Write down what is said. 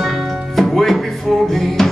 If you wake before me.